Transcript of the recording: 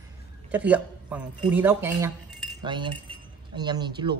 Chất liệu bằng full inox nha anh em. Đây anh em nhìn chữ lục.